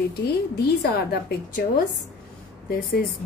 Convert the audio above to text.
These are the pictures. This is